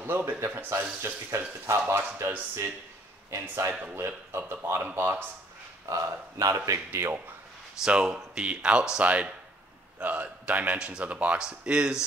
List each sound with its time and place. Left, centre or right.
0.0 s speech: right
3.3 s speech: right
5.9 s speech: right
6.9 s speech: right
7.8 s a man's voice: centre
10.8 s speech: centre